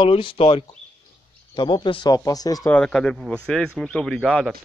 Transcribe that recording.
Valor histórico. Tá bom, pessoal? Passei a história da cadeira para vocês. Muito obrigado a todos.